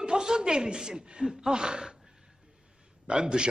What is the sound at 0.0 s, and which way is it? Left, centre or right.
Speech, right.